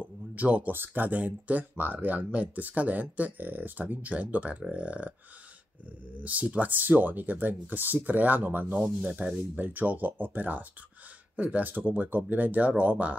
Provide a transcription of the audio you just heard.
Un gioco scadente, ma realmente scadente, sta vincendo per situazioni che si creano, ma non per il bel gioco o per altro. Per il resto, comunque, complimenti alla Roma.